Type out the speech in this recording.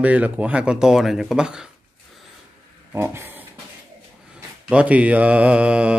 B là của hai con to này nha các bác. Đó thì.